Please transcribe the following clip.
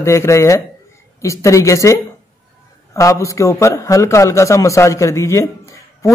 देख रहे हैं, इस तरीके से आप उसके ऊपर हल्का हल्का सा मसाज कर दीजिए।